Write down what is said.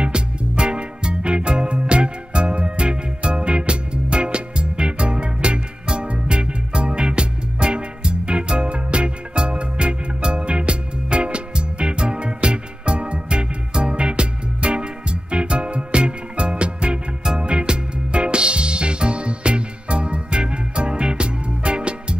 (no speech)